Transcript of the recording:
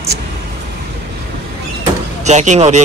Checking हो रही है।